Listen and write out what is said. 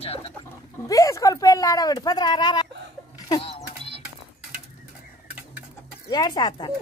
బీసుకోలు పెళ్ళి ఆడవాడు పదరా రా. ఏడు చేస్తాను.